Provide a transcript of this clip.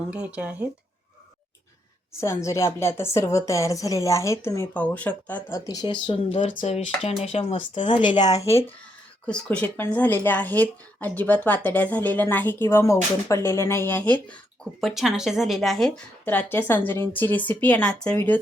घ्यायचे आहेत. सांजोरी आपल्या आता सर्व तयार झालेल्या आहेत. तुम्ही पाहू शकतात, अतिशय सुंदर, चविष्ट आणि अशा मस्त झालेल्या आहेत. खुसखुशीत पण झालेल्या आहेत. अजिबात वातड्या झालेल्या नाही किंवा मऊ पण पडलेल्या नाही आहेत. खूपच छान अशा झालेल्या आहेत. तर आजच्या सांजोरींची रेसिपी आणि आजचा व्हिडिओ.